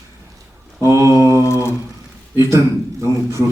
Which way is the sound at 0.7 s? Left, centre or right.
Right.